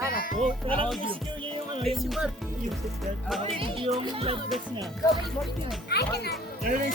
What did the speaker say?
Oh, kailangan i-secure niya yung ano, yung seatbelt. Yung life vest niya. Lalo na yung